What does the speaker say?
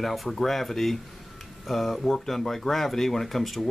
Out for gravity, work done by gravity when it comes to